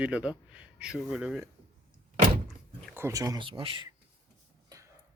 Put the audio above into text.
Da şu böyle bir kolçağımız var.